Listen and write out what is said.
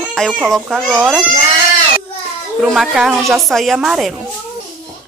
Aí eu coloco agora pro macarrão já sair amarelo.